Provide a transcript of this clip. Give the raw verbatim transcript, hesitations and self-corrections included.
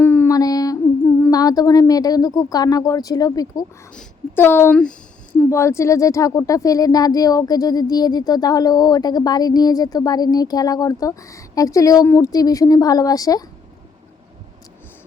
মানে মামাতো বোনের মেয়েটা কিন্তু খুব কান্না করছিল, পিকু। তো বলছিল যে ঠাকুরটা ফেলে না দিয়ে ওকে যদি দিয়ে দিত তাহলে ও ওটাকে বাড়ি নিয়ে যেত, বাড়ি নিয়ে খেলা করতো। অ্যাকচুয়ালি ও মূর্তি ভীষণই ভালোবাসে।